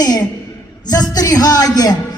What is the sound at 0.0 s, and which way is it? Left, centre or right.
A woman's voice, left.